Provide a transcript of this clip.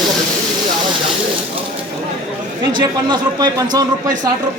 350 रुपये, 55 रुपये, 60 रुपये.